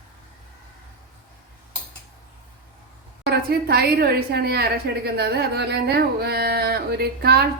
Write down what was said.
കുറച്ച് തൈര് ഒഴിച്ചാണ് ഞാൻ അരച്ചെടുക്കുന്നത്. അതുപോലെ തന്നെ ഒരു 1/4